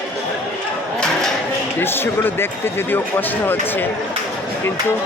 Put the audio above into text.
দৃশ্যগুলো দেখতে যদিও কষ্ট হচ্ছে, কিন্তু।